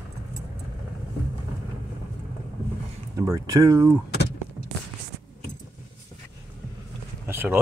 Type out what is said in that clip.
Number 2. That's what